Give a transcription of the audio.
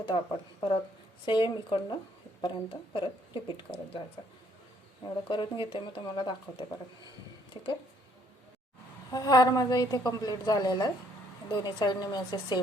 होतं आपण परत सेम इकडनं इथपर्यंत परत रिपीट करत जायचं. एवढं करून घेते, मग तुम्हाला दाखवते परत. ठीक आहे. हा हार माझा इथे कंप्लीट झालेला आहे. दोन्ही साईडने मी असे सेम.